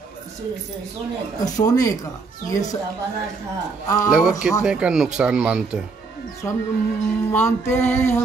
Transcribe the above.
सोने का ये बना था। लगभग कितने का नुकसान मानते हैं? सब मानते हैं।